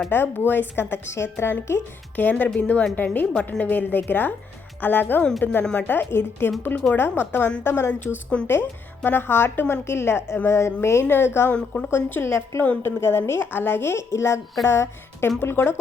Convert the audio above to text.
భూ అయస్కాంత క్షేత్రానికి కేంద్ర బిందువు అంటండి బొటనవేలు దగ్గర అలాగా ఉంటుందన్నమాట. ఇది టెంపుల్ కూడా మొత్తం అంతా మనం చూసుకుంటే మన హార్ట్ మనకి మెయిన్గా ఉండకుండా కొంచెం లెఫ్ట్లో ఉంటుంది కదండి. అలాగే ఇలా ఇక్కడ టెంపుల్ కూడా.